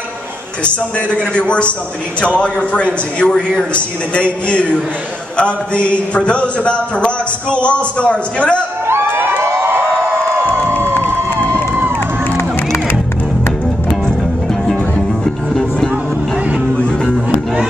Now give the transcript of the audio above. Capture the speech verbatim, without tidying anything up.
Because someday they're gonna be worth something. You can tell all your friends that you were here to see the debut of the For Those About to Rock School All-Stars. Give it up!